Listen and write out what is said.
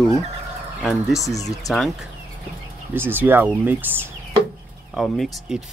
And this is the tank. This is where I will mix it.